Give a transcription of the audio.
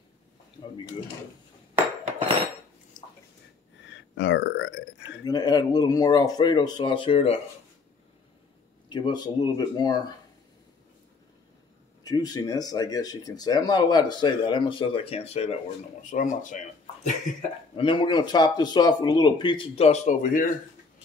That'd be good. All right. I'm going to add a little more Alfredo sauce here to give us a little bit more juiciness, I guess you can say. I'm not allowed to say that. Emma says I can't say that word no more, so I'm not saying it. And then we're going to top this off with a little pizza dust over here.